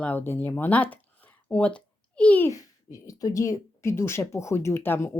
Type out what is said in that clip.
Один лимонад. От, і тоді піду ще походю там.